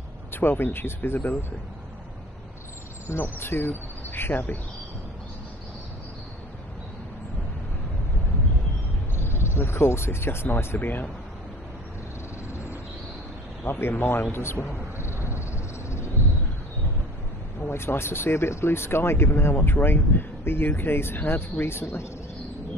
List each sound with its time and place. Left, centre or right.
0.3 s speech: left
3.1 s speech: left
9.1 s speech: left
13.7 s speech: left
15.3 s a sound: left
17.6 s speech: left